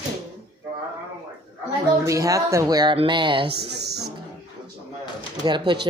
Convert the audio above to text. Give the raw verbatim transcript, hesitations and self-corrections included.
No, I, I don't like that. I don't like We have to wear our masks. Put your mask You gotta put your